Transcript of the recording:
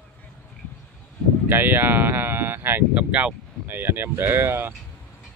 Cây hàng tầm cao này anh em để.